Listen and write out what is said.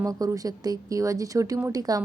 करू शकते किंवा जी छोटी मोठी कामं.